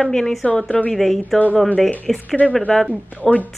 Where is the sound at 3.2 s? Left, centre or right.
Left.